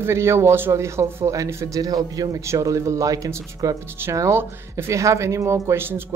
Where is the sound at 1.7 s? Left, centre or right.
Right.